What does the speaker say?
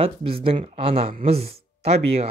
Біздің анамыз, табиғат.